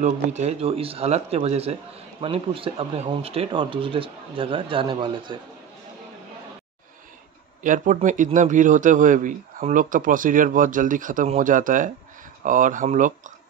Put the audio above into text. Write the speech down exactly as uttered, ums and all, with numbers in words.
लोग भी थे जो इस हालत के वजह से मणिपुर से अपने होम स्टेट और दूसरे जगह जाने वाले थे। एयरपोर्ट में इतना भीड़ होते हुए भी हम लोग का प्रोसीजर बहुत जल्दी ख़त्म हो जाता है और हम लोग।